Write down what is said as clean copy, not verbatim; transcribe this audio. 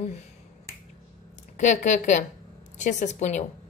Că. Ce să spun eu?